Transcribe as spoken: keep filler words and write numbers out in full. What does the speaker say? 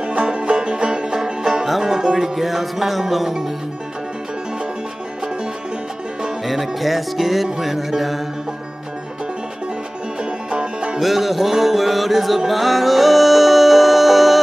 I want pretty gals when I'm lonely, and a casket when I die. Well, the whole world is a bottle.